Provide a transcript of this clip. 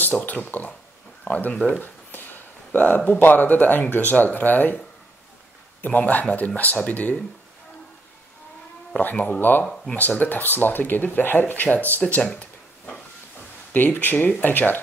İstər oturub qılım. Aydındır? Və bu barədə də ən gözəl rəy İmam Əhmədin məzhəbidir. Rahimehullah bu məsələdə təfsilatı gedib və hər iki hədisi də cəm edib. Deyib ki, əgər